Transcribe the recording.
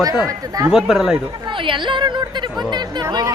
ಇವತ್ತು ಬರಲ್ಲ ಇದು. ಎಲ್ಲರೂ ನೋಡ್ತಾರೆ, ಬಂದು ಹೇಳ್ತಾರೆ.